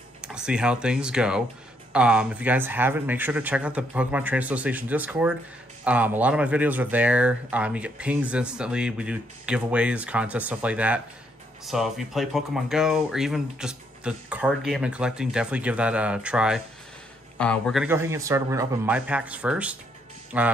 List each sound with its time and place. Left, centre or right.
0.2 s speech: centre